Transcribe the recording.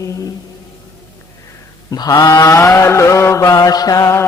ভালোবাসা।